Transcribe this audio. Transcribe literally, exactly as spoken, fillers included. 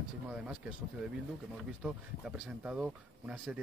Además, que es socio de Bildu, que hemos visto que ha presentado una serie.